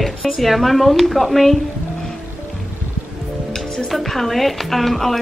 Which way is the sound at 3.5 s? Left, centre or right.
Centre.